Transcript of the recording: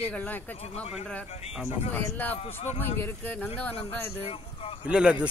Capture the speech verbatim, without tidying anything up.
பூஜைகள்லாம் எக்கச்சக்கமா பண்றார். ஆமாம். So, எல்லா புஷ்பமும் இங்க இருக்கு. நந்தவனம் தான் இது. இல்லை இல்லை.